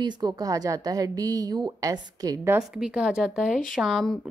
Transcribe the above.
इसको कहा जाता है, DUSK, dusk भी कहा जाता है। शाम।